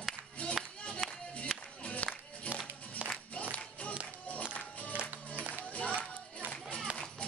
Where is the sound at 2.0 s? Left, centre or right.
Left.